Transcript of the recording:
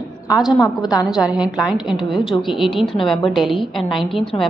आज हम आपको बताने जा रहे हैं क्लाइंट इंटरव्यू जो कि 18 नवंबर दिल्ली एंड 19 नवंबर।